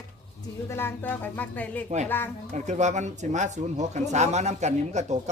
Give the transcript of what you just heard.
สิอยู่ตารางตัวข่อยมักได้เลขตาราง มันคือว่ามันสิมา06กัน3มานำกันนี่มันก็โต